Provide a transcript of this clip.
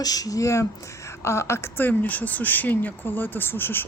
Є активніше сушіння, коли ти сушиш.